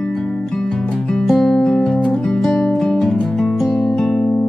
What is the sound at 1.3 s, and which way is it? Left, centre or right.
Music, centre.